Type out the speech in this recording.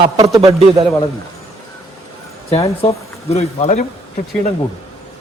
അപ്പുറത്ത് ബഡ് ചെയ്താൽ വളരില്ല. Chance of growing വളരും, പക്ഷെ ക്ഷീണം കൂടും.